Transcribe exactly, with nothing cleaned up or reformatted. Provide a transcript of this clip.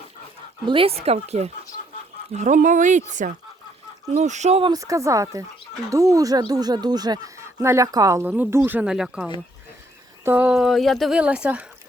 Блискавки, громовиця. Ну, що вам сказати? Дуже, дуже, дуже налякало. Ну, дуже налякало. То я дивилася.